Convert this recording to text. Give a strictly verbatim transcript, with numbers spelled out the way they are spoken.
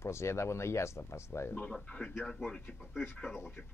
Вопрос я довольно ясно поставил. Ну так я говорю, типа, ты сказал, типа,